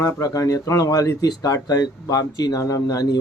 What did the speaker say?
ઘણા પ્રકારની ત્રણ વાલીથી સ્ટાર્ટ થાય, બામચી નાનામાં નાની.